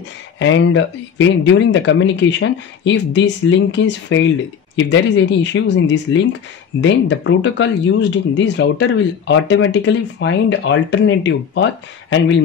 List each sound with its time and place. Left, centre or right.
0.4 s speech: left